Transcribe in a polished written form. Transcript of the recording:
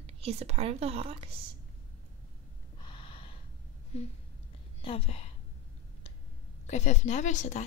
He's a part of the Hawks. Never. Griffith never said that.